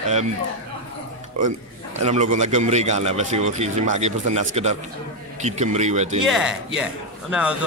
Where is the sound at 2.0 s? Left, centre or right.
Right.